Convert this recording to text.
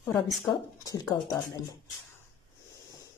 और अब इसका छिलका उतार लेंगे।